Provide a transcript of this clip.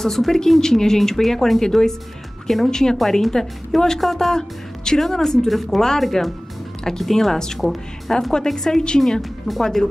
Super quentinha, gente. Eu peguei a 42 porque não tinha 40. Eu acho que ela tá tirando na cintura, ficou larga. Aqui tem elástico. Ela ficou até que certinha no quadril.